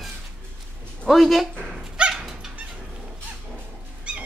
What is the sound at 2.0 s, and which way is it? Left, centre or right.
Dog, centre.